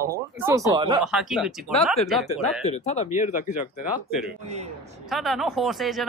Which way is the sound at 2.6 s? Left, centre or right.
Left.